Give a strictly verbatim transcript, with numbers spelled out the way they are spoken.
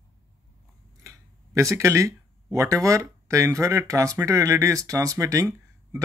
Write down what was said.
Basically, whatever the infrared transmitter L E D is transmitting,